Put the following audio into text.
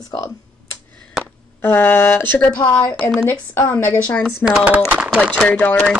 Called? Sugar Pie, and the NYX Megashine smell like Cherry Jolly Rancher.